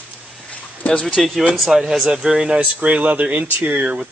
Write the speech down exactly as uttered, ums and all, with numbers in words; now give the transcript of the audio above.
As we take you inside, it has that very nice gray leather interior with